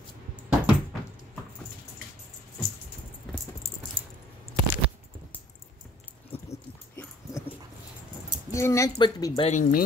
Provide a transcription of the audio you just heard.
You're not supposed to be biting me.